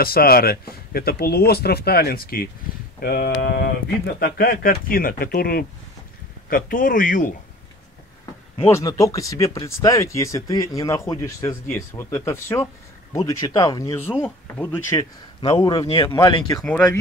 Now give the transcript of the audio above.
Саары. Это полуостров Таллинский. Видно такая картина, которую можно только себе представить, если ты не находишься здесь. Вот это все, будучи там внизу, будучи на уровне маленьких муравьев.